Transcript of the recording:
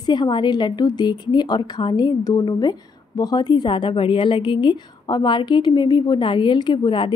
इससे हमारे लड्डू देखने और खाने दोनों में बहुत ही ज़्यादा बढ़िया लगेंगे और मार्केट में भी वो नारियल के बुरादे।